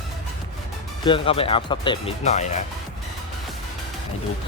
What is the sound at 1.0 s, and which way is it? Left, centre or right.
Speech, left.